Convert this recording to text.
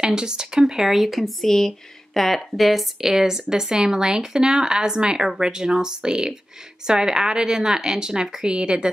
And just to compare, you can see that this is the same length now as my original sleeve. So I've added in that inch and I've created the